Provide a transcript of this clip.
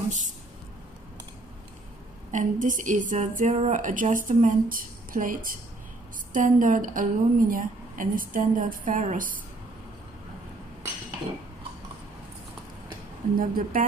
And this is a zero adjustment plate, standard aluminum and standard ferrous. And the